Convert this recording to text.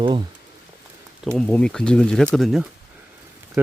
조금 몸이 근질근질했거든요.